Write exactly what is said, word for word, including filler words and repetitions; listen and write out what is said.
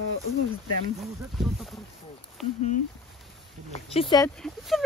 Lose them. Ну, уже кто-то пришел. Mm-hmm. She said it's a